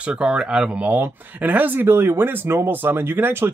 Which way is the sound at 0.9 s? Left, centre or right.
Right.